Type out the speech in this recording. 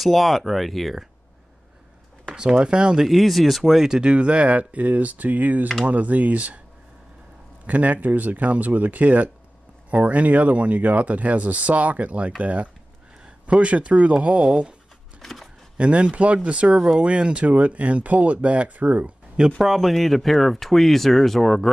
Slot right here. So I found the easiest way to do that is to use one of these connectors that comes with a kit, or any other one you got that has a socket like that. Push it through the hole and then plug the servo into it and pull it back through. You'll probably need a pair of tweezers or a